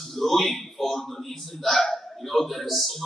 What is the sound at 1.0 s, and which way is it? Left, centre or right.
Hiccup, centre.